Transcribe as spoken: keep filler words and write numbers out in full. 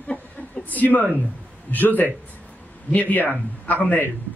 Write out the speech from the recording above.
Simone, Josette, Myriam, Armel.